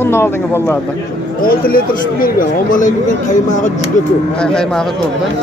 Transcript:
Bundan oldingi bolalarda. 6 litr sut bergan, homila bo'lgan, qaymog'i juda ko'p. Qaymog'i ko'p.